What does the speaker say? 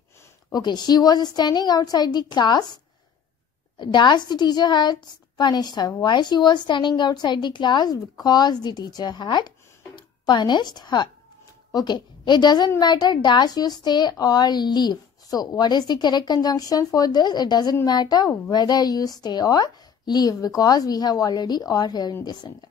Okay, she was standing outside the class. Dash the teacher had punished her. Why she was standing outside the class? Because the teacher had punished her. Okay, it doesn't matter dash you stay or leave. So what is the correct conjunction for this? It doesn't matter whether you stay or leave, because we have already or here in this sentence.